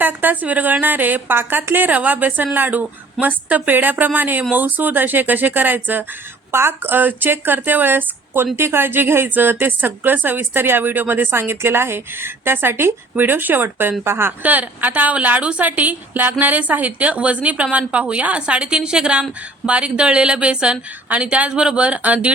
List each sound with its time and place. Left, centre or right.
0.0 s a woman's voice: right
14.4 s a woman's voice: right